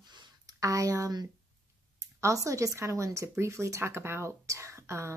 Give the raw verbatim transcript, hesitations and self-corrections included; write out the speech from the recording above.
I um also just kind of wanted to briefly talk about um,